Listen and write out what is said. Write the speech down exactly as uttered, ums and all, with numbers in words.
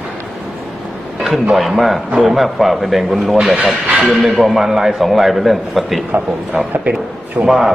ขึ้นบ่อยมาก โดยมากฝ่าไฟแดงล้วนๆเลยครับคืนหนึ่งประมาณลายสองลายเป็นเรื่องปกติ ครับผม ครับ ถ้าเป็นช่วง ว่า